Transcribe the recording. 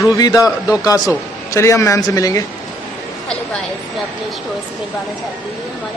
Ruby दो कासो। चलिए हम मैम से मिलेंगे। हेलो गाइस, मैं अपने स्टोर से मिलवाना चाहती हूँ। हमारा।